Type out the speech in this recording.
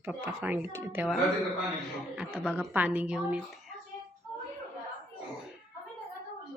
पप्पा सांगितले तेव्हा. आता बघा, पाणी घेऊन येते.